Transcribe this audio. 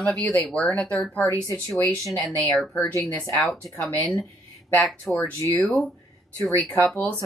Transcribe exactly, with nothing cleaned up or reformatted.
Of you, they were in a third party situation and they are purging this out to come in back towards you to recouple.